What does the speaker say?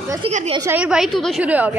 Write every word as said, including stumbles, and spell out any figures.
वैसे कर दिया शाहिर भाई, तू तो शुरू हो गया।